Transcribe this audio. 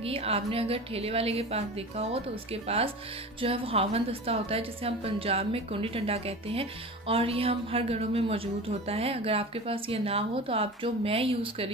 आपने अगर ठेले वाले के पास देखा हो तो उसके पास जो है वो हावन दस्ता होता है, जिसे हम पंजाब में कुंडी डंडा कहते हैं, और ये हम हर घरों में मौजूद होता है। अगर आपके पास ये ना हो तो आप जो मैं यूज़ कर रही